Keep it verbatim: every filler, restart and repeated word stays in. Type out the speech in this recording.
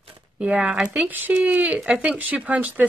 Yeah, I think she, I think she punched this.